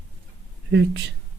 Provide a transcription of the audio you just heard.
3.